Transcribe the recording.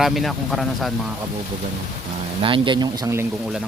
Marami na akong karanasan mga kabubog. Ano. Nandyan yung isang linggong ulan.